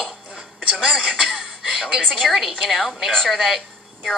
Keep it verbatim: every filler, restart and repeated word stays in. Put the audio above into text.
It's a mannequin. Good security, you know, make Yeah. sure that you're